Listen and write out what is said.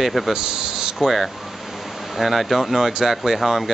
Shape of a square, and I don't know exactly how I'm going